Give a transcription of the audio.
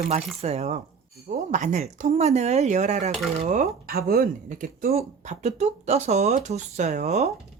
맛있어요. 그리고 마늘, 통마늘 열알하고요. 밥은 이렇게 뚝, 밥도 뚝 떠서 뒀어요.